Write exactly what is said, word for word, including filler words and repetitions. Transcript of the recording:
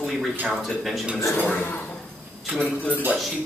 Recounted Benjamin's story to include what she